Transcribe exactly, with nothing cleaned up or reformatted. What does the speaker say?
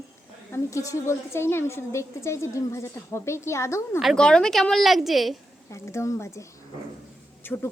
আমি কিছুই বলতে চাই না, আমি শুধু দেখতে চাই যে ডিম ভাজাটা হবে কি আদৌ না। আর গরমে কেমন লাগছে? একদম বাজে। ছোট।